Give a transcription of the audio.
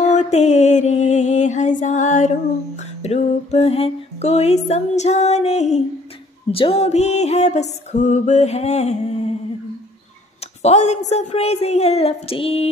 तेरे हजारों रूप है, कोई समझा नहीं, जो भी है बस खूब है। Falling so crazy in love.